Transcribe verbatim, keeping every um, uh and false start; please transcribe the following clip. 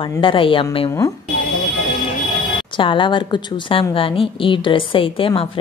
Wonder అయ్యాం మేము. చాలా వరకు చూసాం కానీ ఈ డ్రెస్ అయితే మా ఫ్రెండ్.